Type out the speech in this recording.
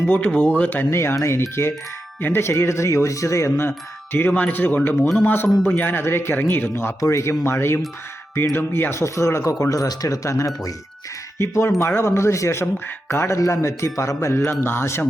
മുമ്പോട്ട് പോവുക തന്നെയാണ് എനിക്ക് എൻ്റെ ശരീരത്തിന് യോജിച്ചത് എന്ന് തീരുമാനിച്ചത് കൊണ്ട് 3 മാസം മുമ്പ് ഞാൻ അതിലേക്ക് ഇറങ്ങിയിരുന്നു. അപ്പോഴേക്കും മഴയും വീണ്ടും ഈ അസ്വസ്ഥതകളൊക്കെ കൊണ്ട് റെസ്റ്റ് എടുത്ത് അങ്ങനെ പോയി. ഇപ്പോൾ മഴ വന്നതിന് ശേഷം കാടെല്ലാം എത്തി പറമ്പെല്ലാം നാശം.